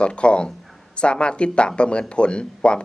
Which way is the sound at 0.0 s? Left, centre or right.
Left.